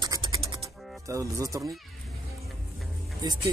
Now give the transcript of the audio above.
Ajustados los dos tornillos. Este